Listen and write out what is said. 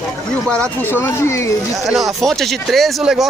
E o barato funciona de Não, a fonte é de 13, o negócio.